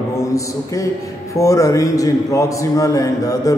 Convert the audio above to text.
Bones, okay, four arranged in proximal and the other